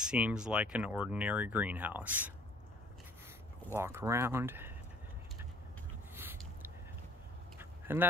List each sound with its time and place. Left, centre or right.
0.0 s speech: centre
3.7 s speech: centre
6.1 s a sound: centre